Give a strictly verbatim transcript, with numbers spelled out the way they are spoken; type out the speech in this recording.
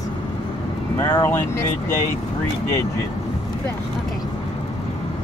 Maryland midday three digit. Okay.